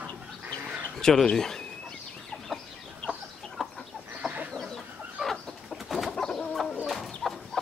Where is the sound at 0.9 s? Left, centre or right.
Centre.